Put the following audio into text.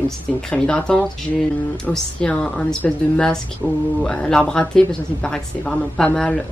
C'était une crème hydratante. J'ai aussi un espèce de masque à l'arbre à thé, parce que ça, il paraît que c'est vraiment pas mal.